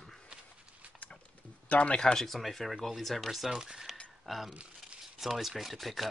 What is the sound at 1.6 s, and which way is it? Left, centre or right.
Speech, left.